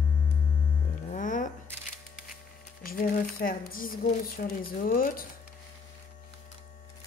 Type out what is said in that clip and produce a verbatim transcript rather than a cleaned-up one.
Voilà. Je vais refaire dix secondes sur les autres.